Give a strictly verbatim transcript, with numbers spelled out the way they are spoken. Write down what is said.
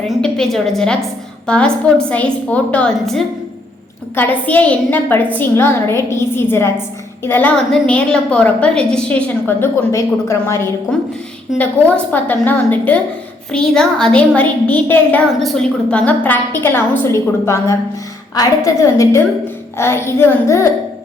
Front பேஜோட xerox, passport size photo அஞ்சு, கடைசியாக என்ன படிச்சீங்களோ அதனுடைய டிசி ஜெராக்ஸ். இதெல்லாம் வந்து நேரில் போகிறப்ப ரெஜிஸ்ட்ரேஷனுக்கு வந்து கொண்டு போய் கொடுக்குற மாதிரி இருக்கும். இந்த கோர்ஸ் பார்த்தோம்னா வந்துட்டு ஃப்ரீ தான். அதே மாதிரி டீட்டெயில்டாக வந்து சொல்லிக் கொடுப்பாங்க, ப்ராக்டிக்கலாகவும் சொல்லி கொடுப்பாங்க. அடுத்தது வந்துட்டு இது வந்து.